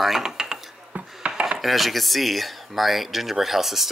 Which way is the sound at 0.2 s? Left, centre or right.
Centre.